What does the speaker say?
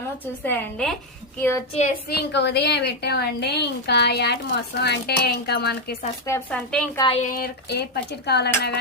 చూసేయండి. ఇది వచ్చేసి ఇంకా ఉదయం పెట్టామండి. ఇంకా యాట మోసం అంటే ఇంకా మనకి సబ్స్క్రైబ్స్ అంటే ఇంకా ఏ ఏ పచ్చడి కావాలన్నా.